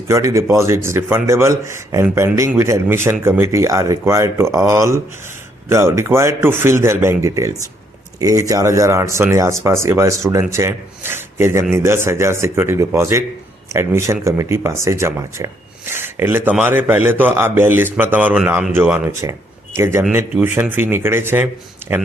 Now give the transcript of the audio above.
Security deposit is refundable and pending with admission committee are required to fill their bank details. એ 4800ની આસપાસ એવા student છે કે જેમની 10,000 security deposit admission committee પાસે જમા છે. એટલે તમારે પહેલે તો આ બે લિસ્ટમાં તમારું નામ જોવાનું છે કે જેમને ટ્યુશન ફી નીકળે છે. એમ.